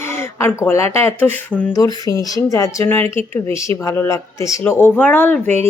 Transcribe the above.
আর গলাটা এত সুন্দর ফিনিশিং, যার জন্য আর কি একটু বেশি ভালো লাগতেছিল। Overall very.